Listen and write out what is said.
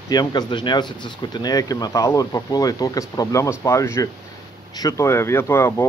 Tiem, kas dažniausiai atsiskutinėja iki metalo ir papuola į tokias problemas, pavyzdžiui, šitoje vietoje buvo.